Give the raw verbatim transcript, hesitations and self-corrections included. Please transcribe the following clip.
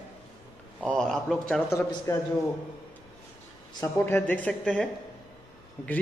और आप लोग चारों तरफ इसका जो सपोर्ट है देख सकते हैं।